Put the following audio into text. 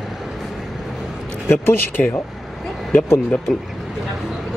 몇 분씩 해요? 네? 몇 분, 몇 분?